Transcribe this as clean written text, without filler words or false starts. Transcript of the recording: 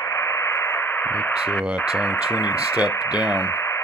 Need to tell him tuning step down.